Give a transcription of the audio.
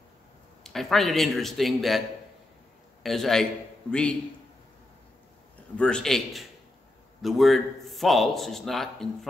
I find it interesting that as I read verse 8, the word false is not in front.